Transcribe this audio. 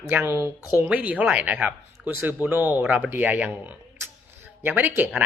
ยังคงไม่ดีเท่าไหร่นะครับกุนซือบูโน่ราบเดียยังไม่ได้เก่งขนาด